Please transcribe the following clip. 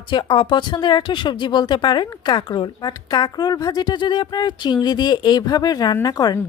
সবচেয়ে অপছন্দের একটা সবজি বলতে পারেন কাঁকরোল। বাট কাঁকরোল ভাজিটা যদি আপনারা চিংড়ি দিয়ে এইভাবে রান্না করেন,